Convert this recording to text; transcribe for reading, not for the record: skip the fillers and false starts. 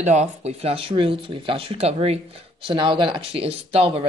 Off, we flash root, we flash recovery. So now we're going to actually install the